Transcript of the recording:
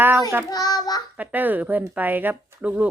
าวกับ ป้าเตอร์เพิ่นไปกับลูก